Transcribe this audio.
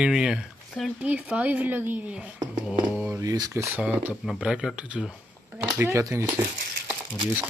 हुई है। 35 लगी हुई है। और ये इसके साथ अपना ब्रैकेट जो पतली कहते हैं जिसे, और ये इसका।